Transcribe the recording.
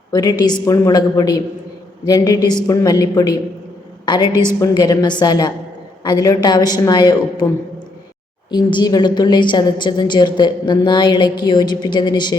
1 teaspoon മുളക് പൊടി, 2 teaspoon മല്ലിപ്പൊടി, 1/2 ടീസ്പൂൺ ഗരം മസാല, അതിലോട്ടാവശ്യമായ ഉപ്പും ഇഞ്ചി വെളുത്തുള്ളി ചതച്ചതും ചേർത്ത് നന്നായി ഇളക്കി യോജിപ്പിച്ചതിന് ശേഷം.